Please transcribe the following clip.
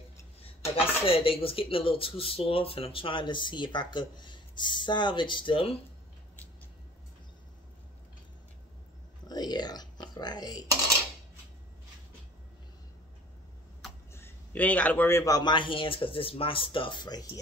Like I said, they was getting a little too soft, and I'm trying to see if I could salvage them. Oh yeah, all right. You ain't got to worry about my hands because this is my stuff right here.